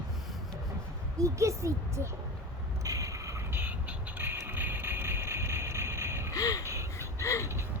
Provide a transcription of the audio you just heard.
이길 수 있지.